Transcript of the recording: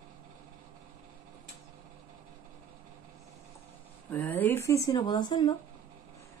Pero es difícil, no puedo hacerlo.